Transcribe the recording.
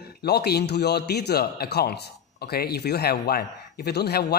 Log into your Deezer account, okay, if you have one. If you don't have one,